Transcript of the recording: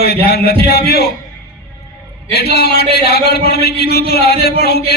ધ્યાન નથી આપ્યું. એટલા માટે જ આગળ પણ મેં કીધું હતું, આજે પણ હું.